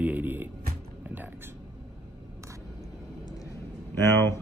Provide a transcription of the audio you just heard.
88 and tax. Now,